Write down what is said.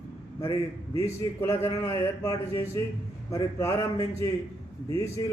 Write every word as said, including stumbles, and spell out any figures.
మరి బీసీ కులగణన ఏర్పాటు చేసి మరి ప్రారంభించి బీసీ.